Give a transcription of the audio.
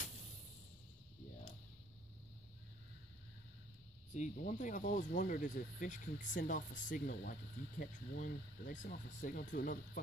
Yeah. See, the one thing I've always wondered is if fish can send off a signal. Like if you catch one, do they send off a signal to another